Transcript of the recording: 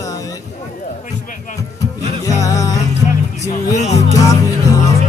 Yeah, you really got me now.